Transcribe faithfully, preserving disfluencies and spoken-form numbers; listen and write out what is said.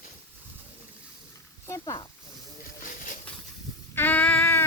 ใช่เปล่า อ่า